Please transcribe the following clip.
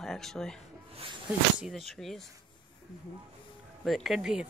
Actually. You see the trees? Mm-hmm. But it could be a